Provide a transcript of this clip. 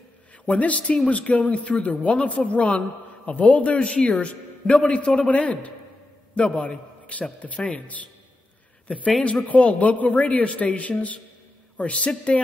When this team was going through their wonderful run of all those years, nobody thought it would end. Nobody except the fans. The fans would call local radio stations or sit down.